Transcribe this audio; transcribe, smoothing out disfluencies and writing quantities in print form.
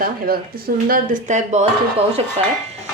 हे बघा, किती सुंदर दिसत आहेत बॉल्स, तुम्ही पाहू शकताय.